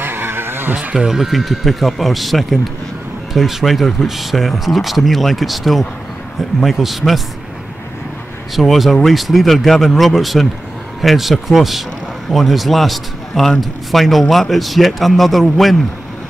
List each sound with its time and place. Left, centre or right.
0.0 s vehicle: right
0.7 s a man's voice: centre
8.5 s a man's voice: centre